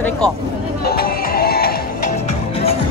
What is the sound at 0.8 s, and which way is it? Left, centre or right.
Music, left.